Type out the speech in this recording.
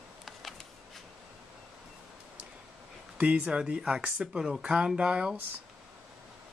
These are the occipital condyles.